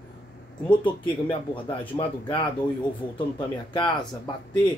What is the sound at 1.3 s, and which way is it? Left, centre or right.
Speech, left.